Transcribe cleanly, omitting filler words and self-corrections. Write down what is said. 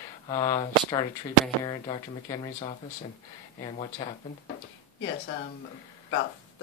Started treatment here at Dr. McEnry's office, and what's happened? Yes, about